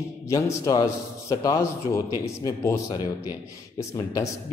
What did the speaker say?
Young stars जो होते हैं इसमें बहुत सारे होते हैं, इसमें डस्ट।